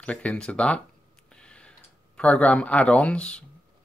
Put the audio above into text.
Click into that. Program add-ons.